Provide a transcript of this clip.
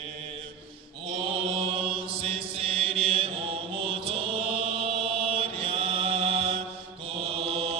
Onseserie omotoria.